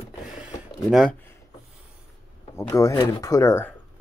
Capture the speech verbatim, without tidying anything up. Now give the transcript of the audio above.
You know, we'll go ahead and put our